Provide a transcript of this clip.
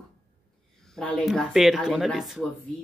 Para alegrar, percam, né, sua vida.